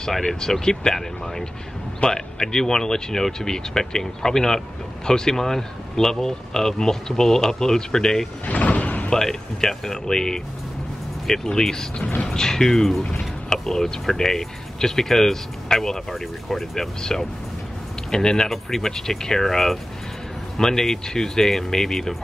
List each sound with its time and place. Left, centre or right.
0.3 s speech: centre
2.0 s speech: left
8.5 s sliding door: left
9.1 s speech: centre
11.4 s speech: left
17.0 s speech: centre
18.5 s speech: centre